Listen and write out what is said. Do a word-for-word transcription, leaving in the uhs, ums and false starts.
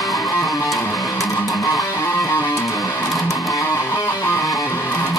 (no speech)